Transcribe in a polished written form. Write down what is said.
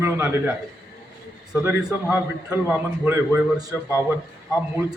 मिळून आलेले आहे. सदर इसम हा विठ्ठल वामन भोळे, वय वर्ष 52, हा मूळचा.